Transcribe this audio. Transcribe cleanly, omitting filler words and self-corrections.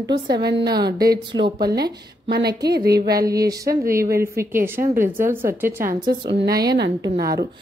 To 7 dates లోపలనే మనకి revaluation, reverification results వచ్చే ఛాన్సెస్ ఉన్నాయని అంటున్నారు.